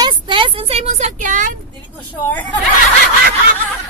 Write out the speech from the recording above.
Tess, unsay mong sakyan? Dili ko sure.